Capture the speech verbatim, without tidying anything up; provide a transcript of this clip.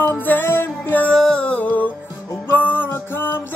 And blue. Aurora comes.